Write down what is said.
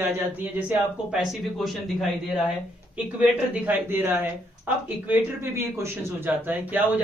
आ जाती है। जैसे आपको पैसिफिक ओशन दिखाई दे रहा है, इक्वेटर दिखाई दे रहा है। अब इक्वेटर पे भी एक क्वेश्चन हो जाता है, क्या हो